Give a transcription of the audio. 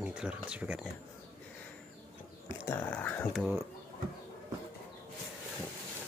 Ini dulur speakernya. Kita untuk.